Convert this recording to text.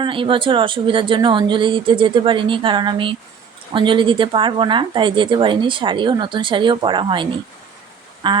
এই বছর অসুবিধার জন্য অঞ্জলি দিতে যেতে পারিনি, কারণ আমি অঞ্জলি দিতে পারবো না, তাই যেতে পারিনি। শাড়িও, নতুন শাড়িও পরা হয়নি। আর।